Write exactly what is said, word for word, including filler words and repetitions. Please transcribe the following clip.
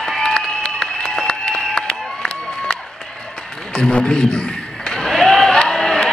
And my baby.